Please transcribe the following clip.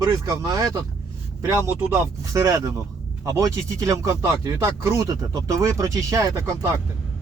Бризкав на этот, прямо туди всередину. Або очистителем контактів. І так крутите. Тобто ви прочищаєте контакти.